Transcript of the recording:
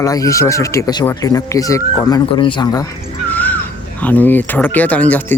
मला ही शिवसृष्टी कशी वाटली नक्कीच एक कॉमेंट करून सांगा आणि थोडक्यात आणि जास्तीत.